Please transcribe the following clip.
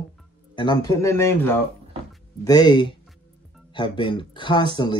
And I'm putting their names out. They have been constantly.